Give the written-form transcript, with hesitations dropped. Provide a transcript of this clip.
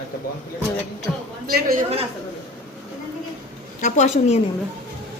আর একটা প্লেট ওই ওখানে আছে। আপু আসো, নিয়ে নি আমরা।